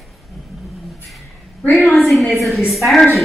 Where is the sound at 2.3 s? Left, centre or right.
Centre.